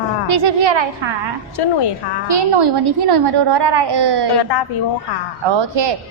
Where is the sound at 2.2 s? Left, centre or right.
Right.